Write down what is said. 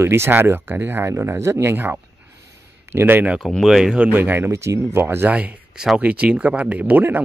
Gửi đi xa được. Cái thứ hai nữa là rất nhanh hỏng. Như đây là khoảng hơn 10 ngày nó mới chín, vỏ dày. Sau khi chín các bác để 4 đến 5.